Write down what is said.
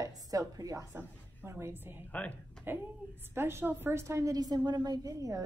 It's still pretty awesome. Want to wave and say hey? Hi. Hey, special first time that he's in one of my videos.